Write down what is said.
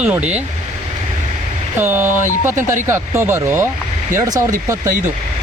ನೋಡಿ, 20ನೇ ತಾರೀಕು ಅಕ್ಟೋಬರು 2025.